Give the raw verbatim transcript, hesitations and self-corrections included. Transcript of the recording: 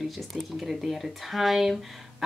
Just taking it a day at a time.